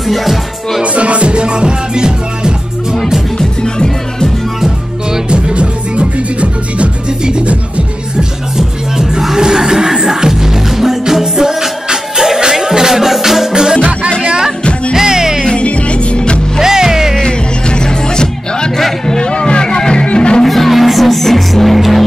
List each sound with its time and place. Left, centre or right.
0.0 s music: centre
0.8 s music: right
3.3 s music: centre
4.6 s music: centre
5.3 s music: right
8.2 s music: centre
15.4 s music: left
16.6 s music: centre
17.3 s music: left
20.4 s music: centre